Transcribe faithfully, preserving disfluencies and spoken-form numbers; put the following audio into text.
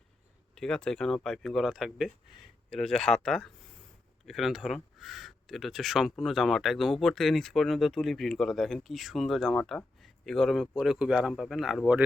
ঠিক আছে? এখানেও পাইপিং করা থাকবে। এটা হচ্ছে হাতা, এখানে ধরো। তো এটা হচ্ছে সম্পূর্ণ জামাটা, একদম উপর থেকে নিচ পর্যন্ত তুলি প্রিন্ট করা। দেখেন কি সুন্দর জামাটা, এই গরমে পরে খুবই আরাম পাবেন। আর বডি।